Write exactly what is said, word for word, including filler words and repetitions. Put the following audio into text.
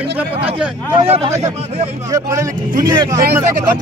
इनका पता क्या है? ये पढ़े लिखे, सुनिए एक मिनट।